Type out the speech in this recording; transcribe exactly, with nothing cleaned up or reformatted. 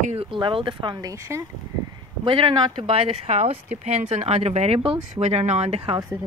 To level the foundation. Whether or not to buy this house depends on other variables, whether or not the house is